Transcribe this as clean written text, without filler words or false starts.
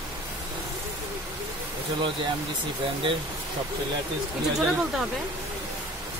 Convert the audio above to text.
এটা হলো যে এমডিসি ব্র্যান্ডের সবচেয়ে লেটেস্ট। একটু জোরে বলতে হবে।